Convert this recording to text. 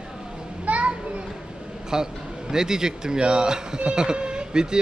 Ne diyecektim ya? Video.